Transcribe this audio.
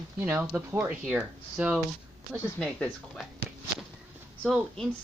You know, the port here. So, let's just make this quick. So, in